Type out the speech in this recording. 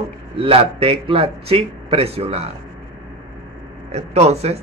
La tecla Shift presionada. Entonces,